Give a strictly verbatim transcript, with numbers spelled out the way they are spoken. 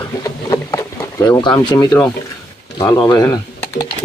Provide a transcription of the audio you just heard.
તો એવું કામ છે મિત્રો. હાલો હવે હે ને.